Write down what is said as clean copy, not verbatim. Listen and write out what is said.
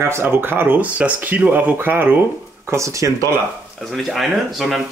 Gab es Avocados. Das Kilo Avocado kostet hier $1. Also nicht eine, sondern